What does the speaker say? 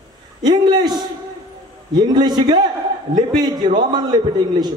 English, ಇಂಗ್ಲಿಷ್ಗೆ ಲಿಪಿ ಇಜ್ಜಿ, Roman ಲಿಪಿ ಇಂಗ್ಲಿಷ್.